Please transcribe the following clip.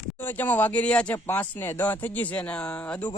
તો અત્યારમાં વાગી રહ્યા છે 5:10 થઈ ગઈ છે અને અદુભાઈ.